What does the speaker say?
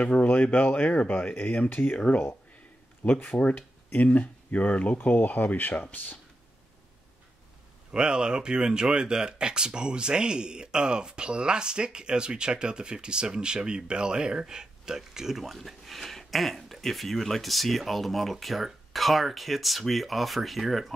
Chevrolet Bel Air by AMT Ertl. Look for it in your local hobby shops. Well, I hope you enjoyed that expose of plastic as we checked out the 57 Chevy Bel Air, the good one. And if you would like to see all the model car kits we offer here at